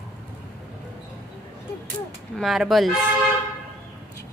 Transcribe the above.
Marbles.